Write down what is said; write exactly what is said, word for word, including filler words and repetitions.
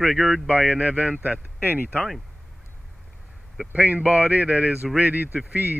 Triggered by an event at any time. The pain body that is ready to feed.